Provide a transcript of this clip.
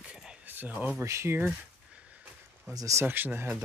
Okay, so over here was a section that had